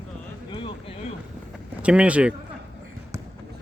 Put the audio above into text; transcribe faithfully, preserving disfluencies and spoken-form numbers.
김민식.